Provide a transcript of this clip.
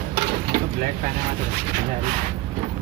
तो ब्लैक पहने हुआ तो।